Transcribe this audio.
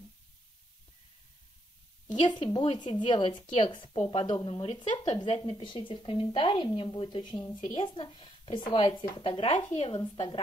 Если будете делать кекс по подобному рецепту, обязательно пишите в комментарии, мне будет очень интересно. Присылайте фотографии в Инстаграм.